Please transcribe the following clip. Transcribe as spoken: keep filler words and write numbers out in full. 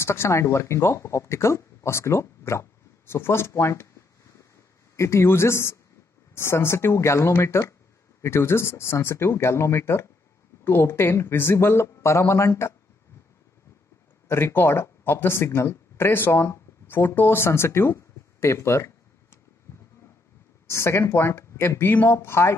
Construction and working of optical oscillograph. So first point, it uses sensitive galvanometer. It uses sensitive galvanometer to obtain visible permanent record of the signal trace on photosensitive paper. Second point, a beam of high